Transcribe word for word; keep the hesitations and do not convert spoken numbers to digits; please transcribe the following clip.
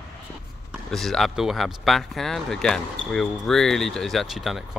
This is Abdulwahab's backhand. Again, we all really, he's actually done it quite